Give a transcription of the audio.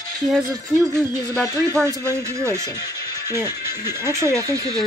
He has about 3 parts of manipulation. Yeah, actually, I think there